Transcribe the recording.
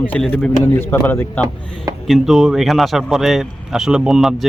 সিলেটে বিভিন্ন নিউজ পেপারে দেখতাম, কিন্তু এখানে আসার পরে আসলে বন্যার যে